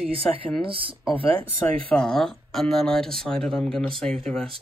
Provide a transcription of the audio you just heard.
Seconds of it so far, and then I decided I'm going to save the rest.